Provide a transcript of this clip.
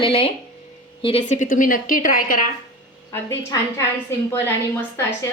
आहे. ही रेसिपी तुम्ही नक्की ट्राय करा. अगदी छान छान, सिंपल आणि मस्त असे.